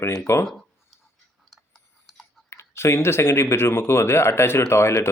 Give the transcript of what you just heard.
பண்ணியிருக்கோம். ஸோ இந்த செகண்டரி பெட்ரூமுக்கும் வந்து அட்டாச்சு டாய்லெட்.